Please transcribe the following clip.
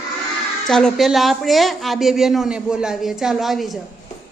ચાલો, પહેલાં આપણે આ બે બહેનોને બોલાવીએ. ચાલો, આવી જાઓ.